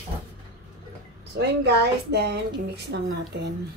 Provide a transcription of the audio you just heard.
So, ayun guys, then, i-mix lang natin.